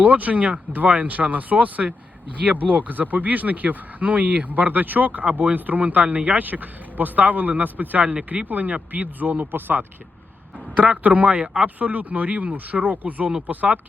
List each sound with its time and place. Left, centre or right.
0.0 s speech: right
8.0 s speech: right
8.4 s speech: right
10.8 s speech: right